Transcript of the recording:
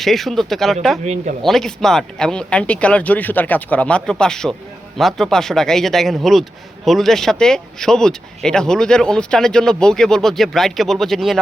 সেই সুন্দর তো কালারটা, গ্রিন কালার। অনেক স্মার্ট এবং অ্যান্টিক কালার, জরি সুতার কাজ করা, মাত্র 500, মাত্র 500 টাকা। এই যে দেখেন হলুদ, হলুদের সাথে সবুজ, এটা হলুদের অনুষ্ঠানের জন্য বউকে বলবো যে ব্রাইডকে বলবো যে নিয়ে।